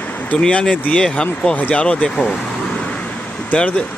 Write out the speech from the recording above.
दुनिया ने दिए हमको हज़ारों देखो, दर्द।